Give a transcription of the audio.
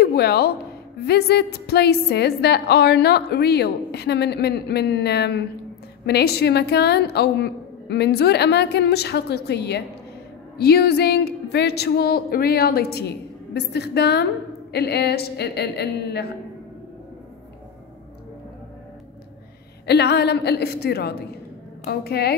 Will visit places that are not real. إحنا منعيش في مكان أو منزور أماكن مش حقيقية using virtual reality، باستخدام الايش؟ العالم الافتراضي. Okay.